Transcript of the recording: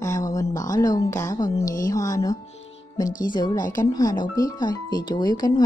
Và mình bỏ luôn cả phần nhị hoa nữa. Mình chỉ giữ lại cánh hoa đậu biếc thôi, vì chủ yếu cánh hoa.